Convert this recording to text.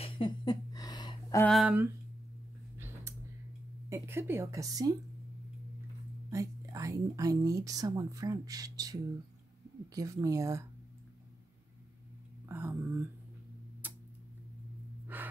It could be Aucassin. I need someone French to give me a